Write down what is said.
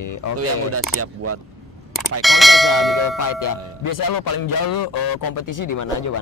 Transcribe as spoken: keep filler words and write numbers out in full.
Itu yang udah siap buat fight. Kontes ya, bikin fight ya. Iya. Biasanya lo paling jauh lu eh, kompetisi di mana aja, Wan?